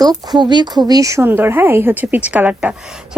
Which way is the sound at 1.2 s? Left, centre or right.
Right.